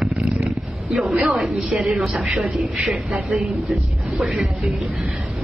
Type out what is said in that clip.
有没有一些这种小设计是来自于你自己的，或者是来自于？